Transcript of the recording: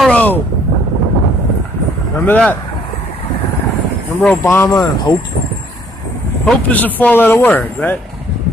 Remember that? Remember Obama and hope? Hope is a four-letter word, right?